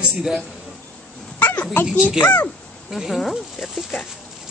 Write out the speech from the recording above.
See that? Everything together. Okay? Jessica.